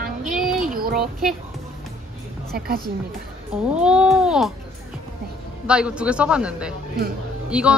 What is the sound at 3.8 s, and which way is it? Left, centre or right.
Speech, centre.